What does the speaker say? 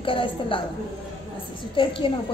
A este lado. Así, si ustedes quieren lo pueden.